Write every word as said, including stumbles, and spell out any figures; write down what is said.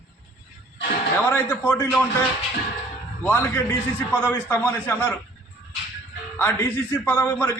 ఎవరైతే పోటీలో ఉంటే వాళ్ళకే డీసీసీ పదవి ఇస్తాము అనేసి అన్నారు. ఆ డీసీసీ పదవి మరి.